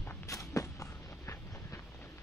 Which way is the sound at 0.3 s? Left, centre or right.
Left.